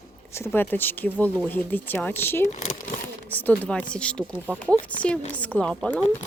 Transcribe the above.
Серветочки вологі дитячі, 120 штук в упаковці з клапаном.